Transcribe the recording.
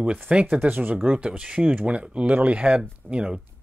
You would think that this was a group that was huge when it literally had, you know,